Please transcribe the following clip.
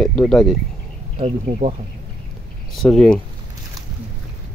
Đuaĭ đač. Ƀu hmâo boh. Sầu riêng.